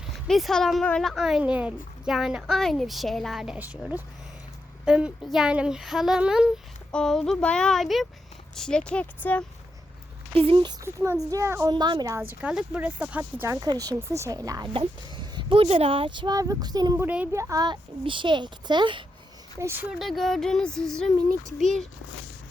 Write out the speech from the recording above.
Biz halamlarla aynı, yani aynı bir şeylerde yaşıyoruz. Yani halamın oğlu bayağı bir çilek ekti. Bizimkisi tutmadı diye ondan birazcık aldık. Burası da patlıcan karışımsı şeylerden. Burada da ağaç var ve kuzenim buraya bir şey ekti. Ve şurada gördüğünüz üzere minik bir